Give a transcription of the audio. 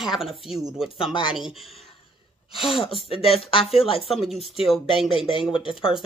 Having a feud with somebody. I feel like some of you still bang, bang, bang with this person.